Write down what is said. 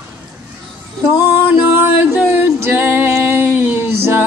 Gone are the days.